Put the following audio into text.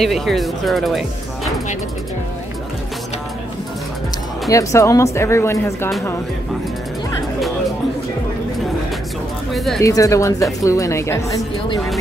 Leave it here, they'll throw it away. I don't mind if they throw it away. Yep, so almost everyone has gone home. Yeah. These are the ones that flew in, I guess. I'm the only.